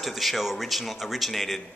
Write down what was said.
Of the show originated.